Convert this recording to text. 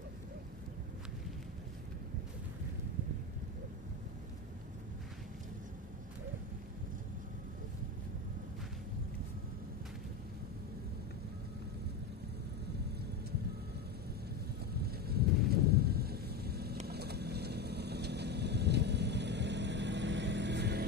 (no speech)